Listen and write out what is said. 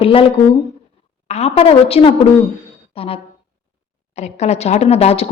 పిల్లలకు ఆపద వచ్చినప్పుడు తన రెక్కల చాటున.